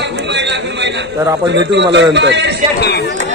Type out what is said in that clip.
तर आपण भेटू तुम्हाला नंतर.